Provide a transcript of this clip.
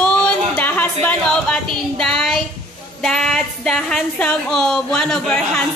The husband of Ate Inday. That's the handsome of one of our handsome.